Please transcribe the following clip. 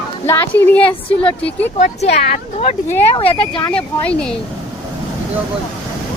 লাঠি নিয়ে এসেছিল, ঠিকই করছে। এত ঢেউ, এদের জানে ভয় নেই।